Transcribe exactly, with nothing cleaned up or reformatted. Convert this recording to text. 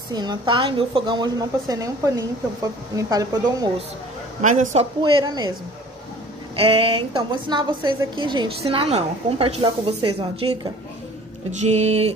Piscina, tá? E meu fogão hoje não passei nem um paninho, que eu vou limpar depois do almoço. Mas é só poeira mesmo. É, então, vou ensinar vocês aqui, gente. Ensinar não, compartilhar com vocês uma dica de.